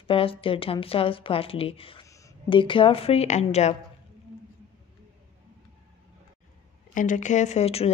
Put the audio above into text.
Express themselves poetically. The carefree and a cafe to.